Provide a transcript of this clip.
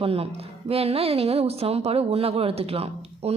பண்ணணும். வேணும்னா இதை நீங்கள் வந்து சமன்பாடு ஒன்றா கூட எடுத்துக்கலாம்.